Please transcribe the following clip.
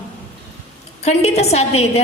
ಖಂಡಿತ ಸಾಧ್ಯ ಇದೆ.